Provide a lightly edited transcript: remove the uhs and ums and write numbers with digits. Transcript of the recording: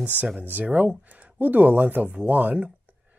70. We'll do a length of 1.